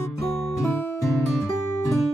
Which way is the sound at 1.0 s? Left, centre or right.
Centre.